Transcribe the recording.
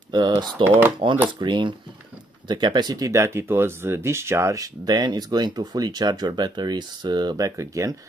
store on the screen the capacity that it was discharged. Then it's going to fully charge your batteries back again.